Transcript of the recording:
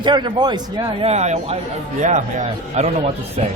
Character voice. Yeah. I don't know what to say.